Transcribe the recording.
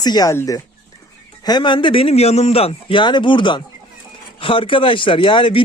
Geldi. Hemen de benim yanımdan. Yani buradan. Arkadaşlar yani.